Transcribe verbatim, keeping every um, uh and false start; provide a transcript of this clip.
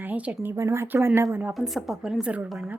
आहे. चटणी बनवा किंवा न बनवा, पण सपक वरण जरूर बनवा.